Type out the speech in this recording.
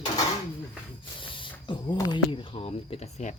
โอ้ย หอมเป็นตาแซ่บ